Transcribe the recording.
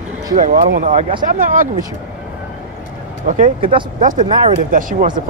She's like, well, I don't want to argue. I said, I'm not arguing with you. Okay? Because that's the narrative that she wants to put.